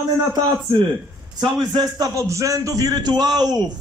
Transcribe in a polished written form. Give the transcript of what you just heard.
Na tacy. Cały zestaw obrzędów i rytuałów.